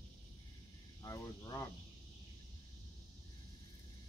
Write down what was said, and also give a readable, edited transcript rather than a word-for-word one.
I was robbed.